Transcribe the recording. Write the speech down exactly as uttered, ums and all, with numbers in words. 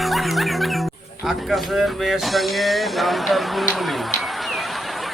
আকাশের মেয়ের সঙ্গে, নাম তার বুলবুলি।